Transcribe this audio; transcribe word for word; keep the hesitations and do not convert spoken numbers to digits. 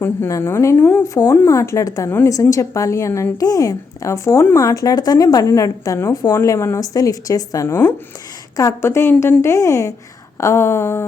ఉంటున్నాను. నేను ఫోన్ మాట్లాడతాను. నిజం చెప్పాలి అని అంటే ఫోన్ మాట్లాడుతూనే బండి నడుపుతాను. ఫోన్లో ఏమన్నా వస్తే లిఫ్ట్ చేస్తాను. కాకపోతే ఏంటంటే.